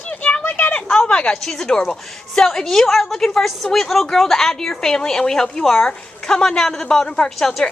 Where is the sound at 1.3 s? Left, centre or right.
Centre.